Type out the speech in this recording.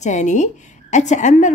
ثاني، أتأمل.